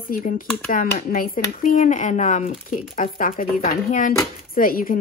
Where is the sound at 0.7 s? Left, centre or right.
Left.